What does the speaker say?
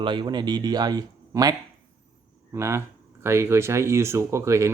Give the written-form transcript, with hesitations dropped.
อะไรวะเนี่ย DDI Max นะ ใครเคยใช้ Isuzu ก็เคยเห็น